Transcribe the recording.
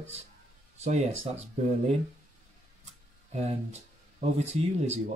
So yes, that's Berlin. And over to you, Lizzie.